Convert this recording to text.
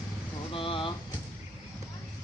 Ora.